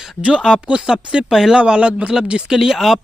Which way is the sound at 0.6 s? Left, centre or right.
Right.